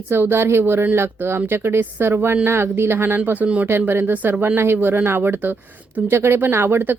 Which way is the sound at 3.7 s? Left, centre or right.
Right.